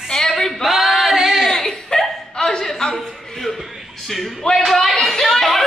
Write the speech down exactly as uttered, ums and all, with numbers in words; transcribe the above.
Everybody! Oh shit, I'm... Wait, bro, I didn't do it!